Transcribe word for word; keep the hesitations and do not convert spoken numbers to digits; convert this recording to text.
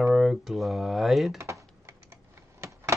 Aeroglide.